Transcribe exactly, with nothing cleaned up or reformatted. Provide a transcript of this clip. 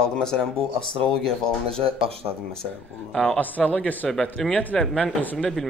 Məsələn, bu astrologiya falan necə başladın məsələn bundan? Astrologiya söhbət. Ümumiyyətlə mən özüm də bilmirəm.